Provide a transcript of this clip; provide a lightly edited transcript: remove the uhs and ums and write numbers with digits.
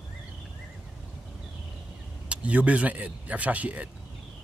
Yo bezwen èd, y ap chache èd.